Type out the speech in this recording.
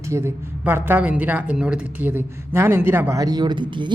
തെറ്റിയത്? ഭർത്താവ് എന്തിനാ എന്നോട് തെറ്റിയത്? ഞാൻ എന്തിനാ ഭാര്യയോട് തെറ്റിയത്?